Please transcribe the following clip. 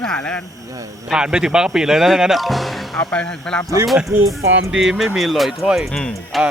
ผ่านแล้วกัน ผ่านไปถึงบางกะปิเลยนะถ้างั้นอ่ะ เอาไปถึงพระรามสอง ลิเวอร์พูลฟอร์มดีไม่มีหลอยถ้อย อืม